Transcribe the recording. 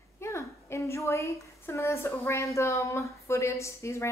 Yeah, enjoy some of this random footage, these